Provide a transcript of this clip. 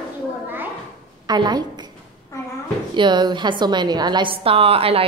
You like? I like. I like. Yeah, has so many. I like star. I like.